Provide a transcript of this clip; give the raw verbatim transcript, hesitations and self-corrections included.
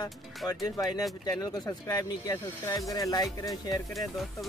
और जिस भाई ने चैनल को सब्सक्राइब नहीं किया, सब्सक्राइब करें, लाइक करें, शेयर करें दोस्तों।